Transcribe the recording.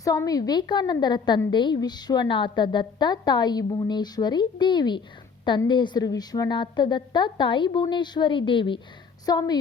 ಸ್ವಾಮಿ ವಿವೇಕಾನಂದರ ತಂದೆ ವಿಶ್ವನಾಥ ದತ್ತ, ತಾಯಿ ಭುವನೇಶ್ವರಿ ದೇವಿ. ತಂದೆ ಹೆಸರು ವಿಶ್ವನಾಥ ದತ್ತ, ತಾಯಿ ಭುವನೇಶ್ವರಿ ದೇವಿ. ಸ್ವಾಮಿ.